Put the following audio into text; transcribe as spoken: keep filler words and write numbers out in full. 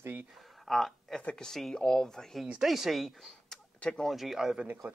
The uh, efficacy of his D C technology over Nikola.